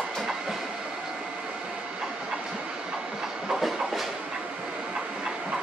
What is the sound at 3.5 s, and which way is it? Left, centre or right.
Train, centre.